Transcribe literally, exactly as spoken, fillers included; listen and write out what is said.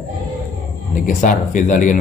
Niki sar fi dzalika.